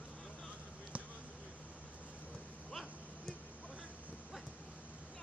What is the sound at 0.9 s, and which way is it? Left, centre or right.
Basketball bounce, right.